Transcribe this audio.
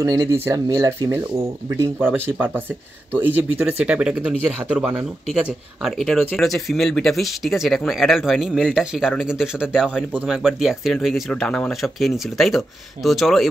জন্য এনে দিয়েছিলাম, মেল আর ফিমেল, ও ব্রিডিং করাবে সেই পারপাসে। তো এই যে ভিতরে সেট আপ, এটা কিন্তু নিজের হাতের বানানো, ঠিক আছে। আর এটা রয়েছে ফিমেল বিটা ফিশ, ঠিক আছে। এটা কোনো অ্যাডাল্ট হয়নি মেলটা, সেই কারণে কিন্তু এর সাথে দেওয়া হয়নি। প্রথম একবার দিয়ে অ্যাক্সিডেন্ট হয়ে গেছিলো, ডানা মানা সব খেয়ে নিয়েছিল, তাই তো। তো চলো।